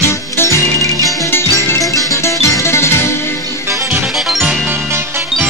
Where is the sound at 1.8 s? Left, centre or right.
Left.